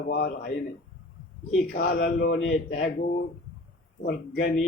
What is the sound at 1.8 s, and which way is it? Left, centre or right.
Speech, left.